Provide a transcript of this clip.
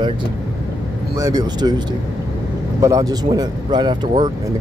Maybe it was Tuesday, but I just went right after work, and the